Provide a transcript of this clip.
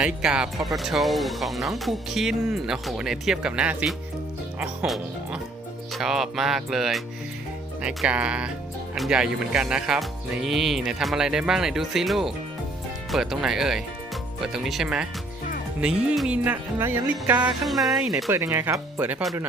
นาฬิกา Paw Patrol ของน้องภูคิน โอ้โหไหนเทียบกับหน้าสิ โอ้โห ชอบมากเลย นาฬิกาอันใหญ่อยู่เหมือนกันนะครับ นี่ไหนทำอะไรได้บ้างไหนดูซิลูก เปิดตรงไหนเอ่ย เปิดตรงนี้ใช่ไหม นี่มีนาฬิกาข้างในไหนเปิดยังไงครับ เปิดให้พ่อดูหน่อย